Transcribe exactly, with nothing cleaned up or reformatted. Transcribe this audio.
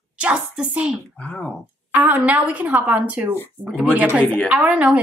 Just the same. Wow. Uh, now we can hop on to Wikipedia because Wikipedia. I want to know his.